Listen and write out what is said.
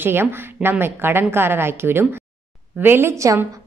விஷயம் நம்மை கடன்காரராக்கிவிடும். வெளிச்சம்.